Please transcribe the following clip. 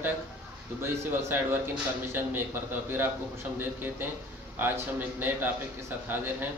Dubai civil side work information में एक मरतबा फिर आपको खुशामदीद कहते हैं। आज हम एक नए टॉपिक के साथ हाजिर हैं।